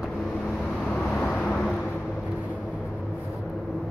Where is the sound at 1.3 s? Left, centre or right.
Centre.